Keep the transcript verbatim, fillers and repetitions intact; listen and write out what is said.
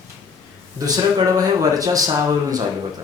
दुसरं कडवं हे वरच्या सावरून चालू होतं.